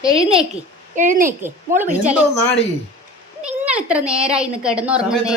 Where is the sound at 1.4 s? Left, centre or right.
Centre.